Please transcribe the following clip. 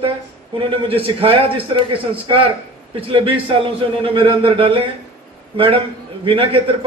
है। उन्होंने मुझे सिखाया, जिस तरह के संस्कार पिछले 20 सालों से उन्होंने मेरे अंदर डाले हैं। मैडम वीना।